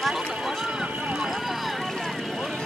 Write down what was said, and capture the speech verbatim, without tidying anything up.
Что ты хочешь?